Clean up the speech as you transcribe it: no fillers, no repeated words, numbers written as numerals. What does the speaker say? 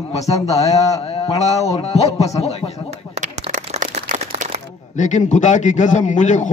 पसंद आया, पढ़ा और बहुत पसंद आ गया। लेकिन खुदा की कसम मुझे।